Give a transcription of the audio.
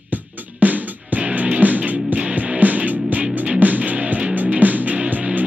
(no speech)